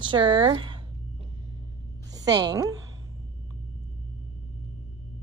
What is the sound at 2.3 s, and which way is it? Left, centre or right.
Speech, centre.